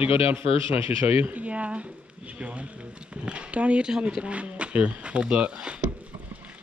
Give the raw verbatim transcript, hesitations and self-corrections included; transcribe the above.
You go down first and I can show you? Yeah. You should go into it. Donnie, you have to help me get onto it. Here, hold that.